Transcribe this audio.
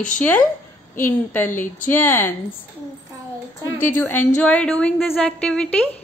Spatial intelligence. Did you enjoy doing this activity?